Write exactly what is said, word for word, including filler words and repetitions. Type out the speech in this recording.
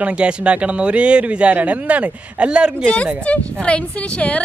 Cash ഉണ്ടാക്കണം എന്ന് ഒരേ ഒരു വിചാരമാണ്. എന്താണ് എല്ലാവർക്കും ക്യാഷ് ഉണ്ടാക്കുക? ഫ്രണ്ട്സിന് ഷെയർ.